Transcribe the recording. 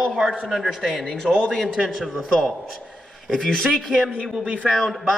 All hearts and understandings, all the intents of the thoughts. If you seek him, he will be found by.